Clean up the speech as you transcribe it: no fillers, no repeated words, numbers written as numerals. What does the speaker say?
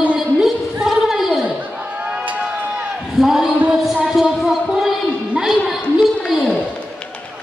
Met Niek van Weijen. Flying Bird staat voor Colin Niemeyer.